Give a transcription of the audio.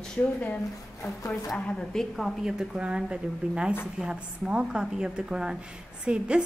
Show them. Of course, I have a big copy of the Quran, but it would be nice if you have a small copy of the Quran. Say this.